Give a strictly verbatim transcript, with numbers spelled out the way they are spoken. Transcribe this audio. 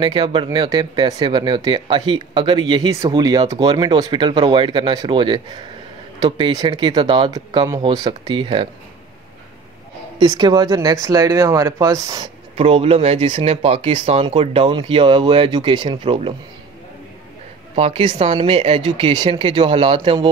क्या भरने होते हैं? पैसे भरने होते हैं। अही अगर यही सहूलियात government hospital provide करना शुरू हो जाए तो पेशेंट की तादाद कम हो सकती है। इसके बाद जो नेक्स्ट स्लाइड में हमारे पास प्रॉब्लम है जिसने पाकिस्तान को डाउन किया हुआ है, वो है एजुकेशन प्रॉब्लम। पाकिस्तान में एजुकेशन के जो हालात हैं वो।